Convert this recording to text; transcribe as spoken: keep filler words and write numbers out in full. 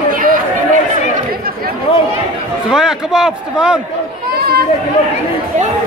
Stefan, ja, kom op, Stefan!